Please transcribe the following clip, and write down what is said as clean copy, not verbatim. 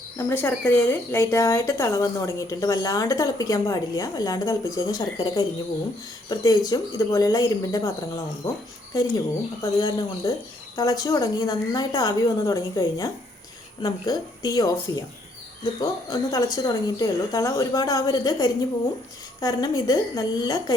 നമ്മുടെ ശർക്കരയിൽ ലൈറ്റായിട്ട് തള വന്ന് തുടങ്ങിയിട്ടുണ്ട്. വല്ലാണ്ട് തിളപ്പിക്കാൻ പാടില്ല. വല്ലാണ്ട് തിളപ്പിച്ച് കഴിഞ്ഞാൽ ശർക്കര കരിഞ്ഞു പോവും. പ്രത്യേകിച്ചും ഇതുപോലെയുള്ള ഇരുമ്പിന്റെ പാത്രങ്ങളാകുമ്പോൾ കരിഞ്ഞു പോവും. അപ്പോൾ അത് കാരണം കൊണ്ട് തിളച്ചു തുടങ്ങി നന്നായിട്ട് ആവി വന്ന് തുടങ്ങിക്കഴിഞ്ഞാൽ നമുക്ക് തീ ഓഫ് ചെയ്യാം. ഇതിപ്പോൾ ഒന്ന് തിളച്ച് തുടങ്ങിയിട്ടേ ഉള്ളൂ. തള ഒരുപാടാവരുത്, കരിഞ്ഞു പോവും. കാരണം ഇത് നല്ല